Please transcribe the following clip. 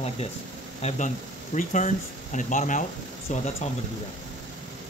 Like this. I've done 3 turns and it bottomed out, so that's how I'm going to do that.